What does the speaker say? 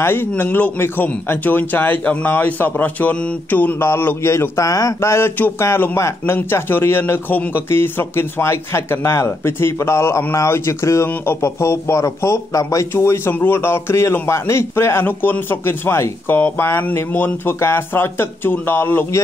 យនិងលោកមេឃុំអញ្ជើញចែកអំណោយសប្បុរសជនជូនដល់លោកយាយលោកតាដែលជួបការលំបាកនិងចាស់ជរានៅឃុំគគីស្រុកគៀនស្វាយខេត្តកណ្ដាល។ ពិធីផ្ដល់អំណោយជាគ្រឿងឧបភោគបរិភោគដើម្បីជួយសម្រួលដល់គ្រាលំបាកនេះ ព្រះអនុគុណស្រុកគៀនស្វាយក៏បាននិមន្តធ្វើការស្រោចទឹកជូនដល់លោកយាយ។